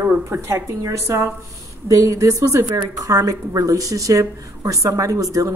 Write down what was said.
Were protecting yourself. This was a very karmic relationship, or somebody was dealing